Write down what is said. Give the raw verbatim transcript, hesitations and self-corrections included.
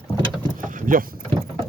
Vio.